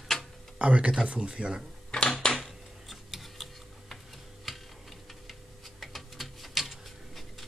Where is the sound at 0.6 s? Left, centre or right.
Right.